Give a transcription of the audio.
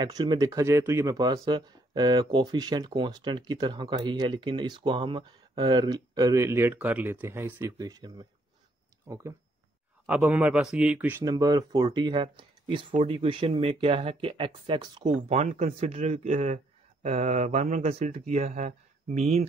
Actual में देखा जाए तो ये मेरे पास कोफिशिएंट कांस्टेंट की तरह का ही है, लेकिन इसको हम रिलेट कर लेते हैं इस इक्वेशन में। ओके, अब हमारे पास ये इक्वेशन नंबर 40 है। इस 40 इक्वेशन में क्या है कि एक्स एक्स को 1 1 कंसिडर किया है, मीन।